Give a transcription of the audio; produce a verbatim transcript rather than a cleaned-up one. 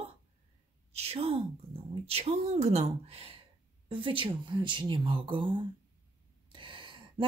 Ciągną, ciągną, wyciągnąć nie mogą.